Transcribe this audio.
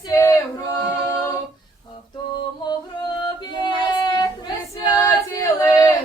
В гроб, а в тому гробі три святі.